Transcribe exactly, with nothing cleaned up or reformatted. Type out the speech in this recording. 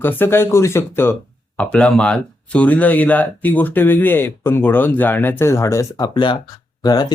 कसं काय करू शकतं? आपला माल चोरीला गेला ती गोष्ट वेगळी आहे, पण गोडाऊन जाळण्याचं धाडस आपल्या घरातील.